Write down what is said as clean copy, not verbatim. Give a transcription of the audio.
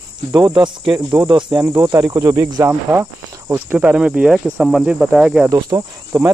2/10 यानी 2 तारीख को जो भी एग्ज़ाम था उसके बारे में भी है कि संबंधित बताया गया है दोस्तों। तो मैं